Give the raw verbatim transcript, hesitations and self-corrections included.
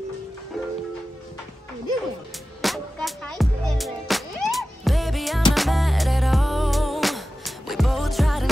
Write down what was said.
なんか入ってる。 Baby, I'm not mad at all. We both try to.